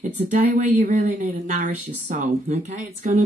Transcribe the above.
It's a day where you really need to nourish your soul, okay? It's going to